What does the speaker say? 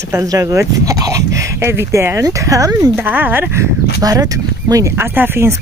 Super drăguț, evident, dar vă arăt mâine. Astea fiind.